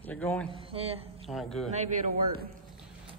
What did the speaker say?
You're going? Yeah. All right, good. Maybe it'll work.